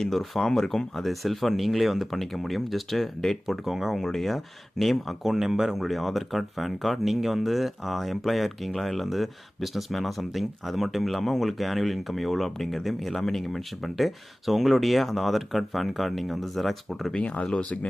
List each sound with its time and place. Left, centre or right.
0.0 s speech: centre
3.4 s speech: centre
3.9 s speech: centre
5.7 s speech: centre
17.2 s speech: left